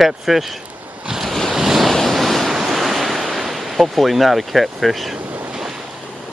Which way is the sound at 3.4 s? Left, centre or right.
Centre.